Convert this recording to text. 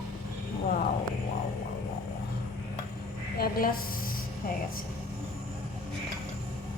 Wow wow wow wow, এক glass হয়ে গেছে।